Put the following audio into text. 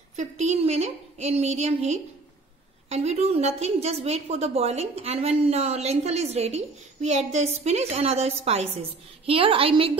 15 minutes in medium heat, and we do nothing, just wait for the boiling. And when lentil is ready, we add the spinach and other spices. Here I make the